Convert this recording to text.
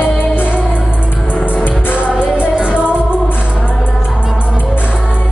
But it's over now.